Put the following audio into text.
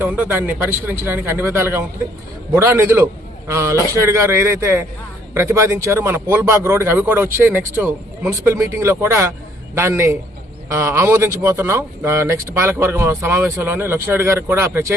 ఉందో దాన్ని పరిష్కరించడానికి అన్ని విధాలుగా ఉంటుంది. బుడా నిధులు లక్ష్మీరెడ్డి గారు ఏదైతే ప్రతిపాదించారో మన పోల్బాగ్ రోడ్డుకి అవి కూడా వచ్చాయి. Next municipal meeting లో కూడా దాన్ని ఆమోదించబోతున్నాం. నెక్స్ట్ పాలకవర్గ సమావేశంలోనే లక్ష్మీరెడ్డి గారికి కూడా ప్రత్యేక.